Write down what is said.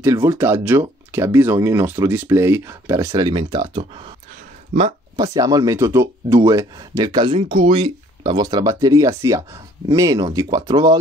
Il voltaggio che ha bisogno il nostro display per essere alimentato. Ma passiamo al metodo 2. Nel caso in cui la vostra batteria sia meno di 4 V.